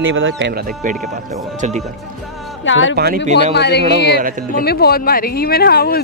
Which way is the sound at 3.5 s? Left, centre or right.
Left.